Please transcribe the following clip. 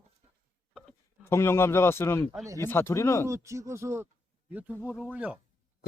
청년감사가 쓰는 아니, 이 사투리는 핸드폰으로 찍어서 유튜브로 올려.